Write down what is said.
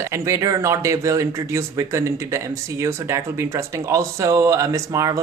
And whether or not they will introduce Wiccan into the MCU, so that will be interesting. Also, Ms. Marvel.